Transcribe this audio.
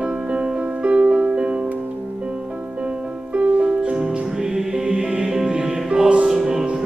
To dream the impossible.